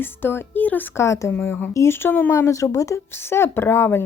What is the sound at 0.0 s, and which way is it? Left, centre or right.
Speech, centre.